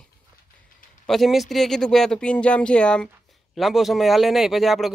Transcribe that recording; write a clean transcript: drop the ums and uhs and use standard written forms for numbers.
પછી મિસ્ત્રીએ કીધું ભાઈ આ તો પિન જામ છે, આમ લાંબો સમય હાલે નહીં. પછી આપણે.